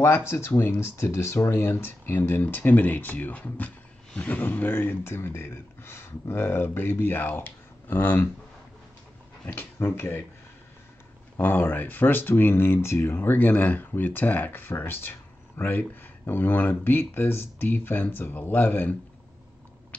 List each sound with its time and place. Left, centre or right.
0.0 s speech: left
1.7 s speech: left
9.5 s speech: left
11.3 s speech: left